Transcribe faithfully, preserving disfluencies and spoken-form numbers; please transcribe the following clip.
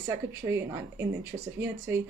Secretary, and I, in the interest of unity,